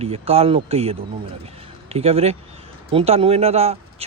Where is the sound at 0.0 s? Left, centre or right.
Centre.